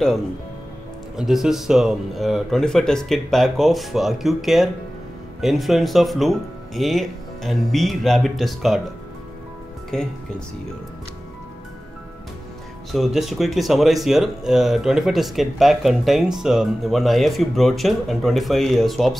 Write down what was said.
This is 25 test kit pack of AccuCare Influenza Flu A and B rapid test card. Okay, you can see here. So just to quickly summarize here, 25 test kit pack contains one IFU brochure and 25 swab